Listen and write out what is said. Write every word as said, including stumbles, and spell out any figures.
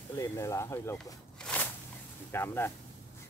Cái liềm này là hơi lục. Mình cầm đây.